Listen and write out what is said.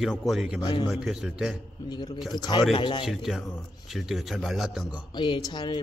이런 꽃 이렇게 마지막에 피었을 때 이렇게 잘 말라야 가을에 질 때 잘 말랐던 거. 예, 잘.